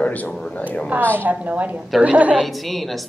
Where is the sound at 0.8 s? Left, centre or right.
Right.